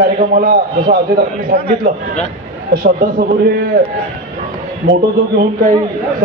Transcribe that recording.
कार्यक्रमाला जसं अजय दादांनी सांगितलं, श्रद्धा सबूर हे मोटो जो घेऊन काही.